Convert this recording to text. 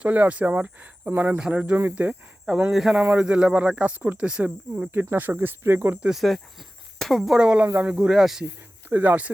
চলে আসছি আমার মানে ধানের জমিতে, এবং এখানে আমার ওই যে লেবাররা কাজ করতেছে, কীটনাশক স্প্রে করতেছে। তো পরে বললাম যে আমি ঘুরে আসি। তো এই যে আসছি।